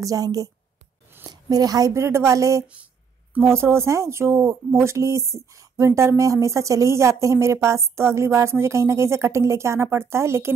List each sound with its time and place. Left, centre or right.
0.0 s a woman's voice: right